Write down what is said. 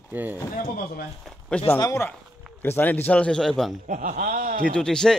Oke. Ini apa, Mas Soleh? Wis, Bang. Kristane diesel sesuk, Bang. Dicuci sik.